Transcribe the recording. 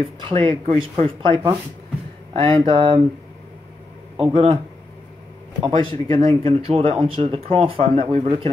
Clear greaseproof paper, and I'm basically going to draw that onto the craft foam that we were looking